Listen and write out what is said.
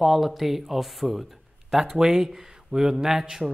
Quality of food. That way, we will naturally.